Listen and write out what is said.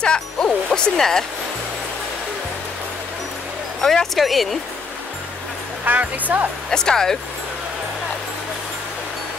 Oh, what's in there? Are we allowed to go in? Apparently so. Let's go.